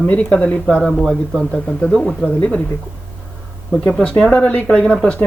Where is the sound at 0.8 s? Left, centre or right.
Centre.